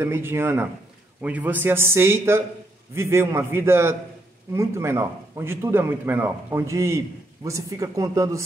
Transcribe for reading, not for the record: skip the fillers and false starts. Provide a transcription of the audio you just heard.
Mediana, onde você aceita viver uma vida muito menor, onde tudo é muito menor, onde você fica contando.